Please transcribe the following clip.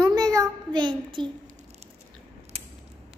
Numero 20.